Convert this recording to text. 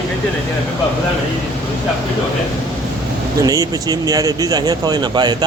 હતી ને ત્યારે ડબ્બા ભરાણા એ રીતનો હિસાબ કર્યો છે. અને એ પછી એમની હારે બીજા હેથળીના ભાઈ હતા.